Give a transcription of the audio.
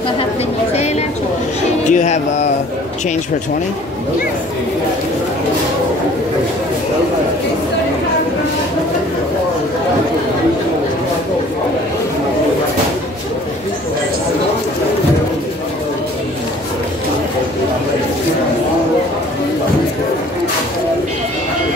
I have the Nutella, chocolate chip. Do you have change for 20? Yes.